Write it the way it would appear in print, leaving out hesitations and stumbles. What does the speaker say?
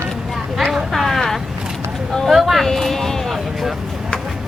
ค่ะ โอเค